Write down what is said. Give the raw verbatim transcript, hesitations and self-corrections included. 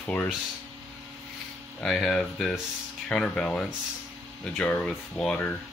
Course, I have this counterbalance, a jar with water.